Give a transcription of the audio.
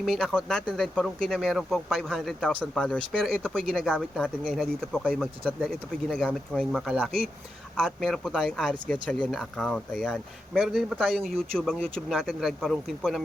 Main account natin, Red Parunquin, na meron pong 500,000 followers. Pero ito po yung ginagamit natin ngayon na dito po kayo magchat-chat dahil ito po yung ginagamit ko ngayon, mga kalaki. At meron po tayong Aris Gatchalian na account. Ayan. Meron din po tayong YouTube. Ang YouTube natin, Red Parunquin po, na